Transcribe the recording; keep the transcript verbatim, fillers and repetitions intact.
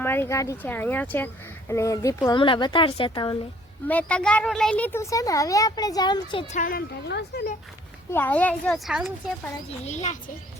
મારી ગાડી છે અહીંયા છે અને દીપુ હમણાં બતાડશે તમને. મેં તગારું લઈ લીધું છે ને હવે આપણે જવાનું છે. છાણા ઢગલો છે ને એ અહીંયા જો છાણું છે, પણ હજી લીલા છે.